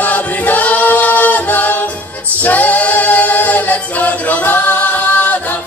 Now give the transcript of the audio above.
Brygada, strzelecka gromada.